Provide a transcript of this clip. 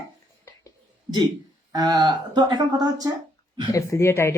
জি, তো এখন কথা হচ্ছে অ্যাফিলিয়েট আইডি।